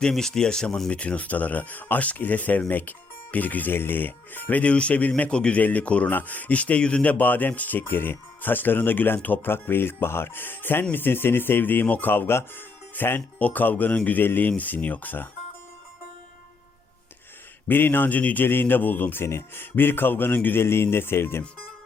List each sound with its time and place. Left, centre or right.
0.1 s speech: centre; by 15.3 s left
17.7 s speech: left